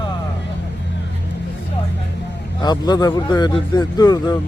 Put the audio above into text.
Abla da burada önünde durdu.